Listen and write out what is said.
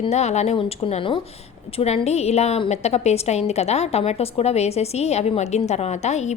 కింద అలానే ఉంచుకున్నాను. చూడండి, ఇలా మెత్తగా పేస్ట్ అయింది కదా. టమాటోస్ కూడా వేసేసి అవి మగ్గిన తర్వాత ఈ